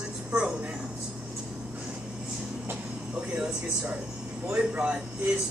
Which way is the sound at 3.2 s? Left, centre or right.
Centre.